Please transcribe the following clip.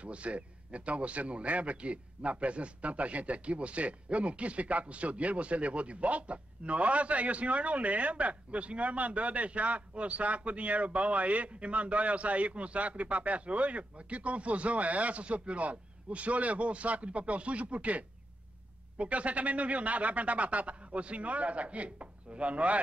Então você não lembra que na presença de tanta gente aqui, eu não quis ficar com o seu dinheiro, você levou de volta? Nossa, e o senhor não lembra que o senhor mandou eu deixar o saco de dinheiro bom aí e mandou eu sair com um saco de papel sujo? Mas que confusão é essa, seu Pirola? O senhor levou um saco de papel sujo por quê? Porque você também não viu nada, vai plantar batata. O senhor... Traz aqui? Seu Januário.